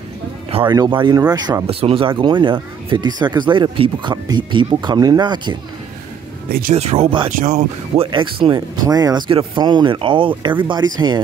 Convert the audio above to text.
Hardly nobody in the restaurant. But as soon as I go in there, 50 seconds later, people come to knocking. They just robots, y'all. What excellent plan. Let's get a phone in everybody's hand.